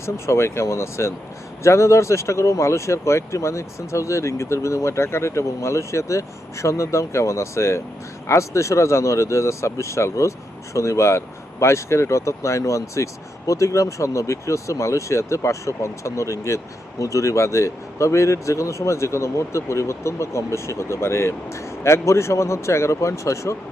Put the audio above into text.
সবাই কেমন আছেন? জানিয়ে দেওয়ার চেষ্টা করবো মালয়েশিয়ার কয়েকটি মানি এক্সচেঞ্জ হাউসে রিঙ্গিতের বিনিময়ে টাকা রেট এবং মালয়েশিয়াতে স্বর্ণের দাম কেমন আছে। আজ 3রা জানুয়ারি 2026 সাল, রোজ শনিবার। 22 ক্যারেট অর্থাৎ 916 প্রতি গ্রাম স্বর্ণ বিক্রি হচ্ছে মালয়েশিয়াতে 555 রিঙ্গিত মজুরি বাদে। তবে এই রেট যে কোনো সময় যে কোনো মুহূর্তে পরিবর্তন বা কম বেশি হতে পারে। এক ভরি সমান হচ্ছে 11.600।